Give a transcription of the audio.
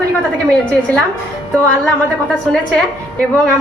কথা থেকে মেনে চেয়েছিলাম, তো আল্লাহ আমাদের কথা শুনেছে এবং।